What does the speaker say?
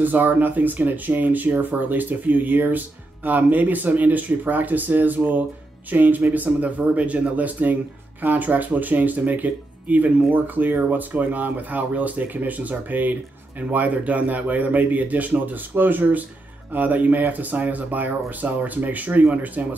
Are nothing's going to change here for at least a few years. Maybe some industry practices will change. Maybe some of the verbiage in the listing contracts will change to make it even more clear what's going on with how real estate commissions are paid and why they're done that way. There may be additional disclosures that you may have to sign as a buyer or seller to make sure you understand what's